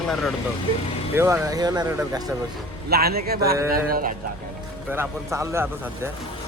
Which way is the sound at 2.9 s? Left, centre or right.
Right.